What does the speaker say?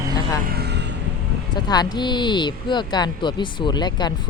นะคะ สถานที่เพื่อการตรวจพิสูจน์และการฟ